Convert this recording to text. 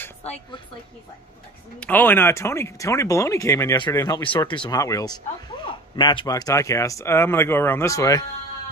It's like, looks like he's like flexing. Oh, and Tony Baloney came in yesterday and helped me sort through some Hot Wheels. Oh, cool. Matchbox diecast. I'm gonna go around this way.